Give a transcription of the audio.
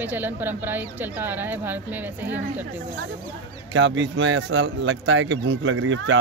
चलन परंपरा एक चलता आ रहा है भारत में, वैसे ही हम करते हुए आ रहे हैं। क्या बीच में ऐसा लगता है कि भूख लग रही है, प्यास?